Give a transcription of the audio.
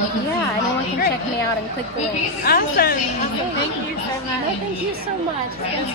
Yeah, anyone can check me out and click the links. Awesome. Awesome. Thank you so much. No, thank you so much. It's been